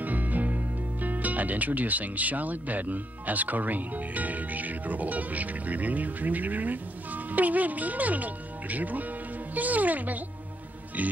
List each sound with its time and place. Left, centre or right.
0.0 s speech: right
11.0 s music: right